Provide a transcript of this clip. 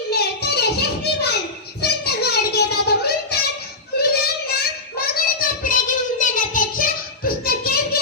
तर यशस्वी व्हाल. संत गाडगे बाबा म्हणतात, मुलांना महागडे कपडे घेऊन देण्यापेक्षा पुस्तके.